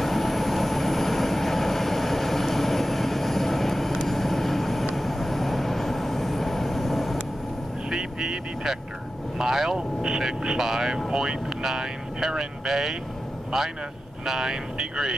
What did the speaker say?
CP detector, mile 65.9, Heron Bay, minus 9 degrees.